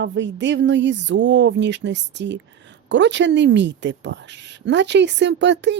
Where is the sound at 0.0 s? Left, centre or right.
Right.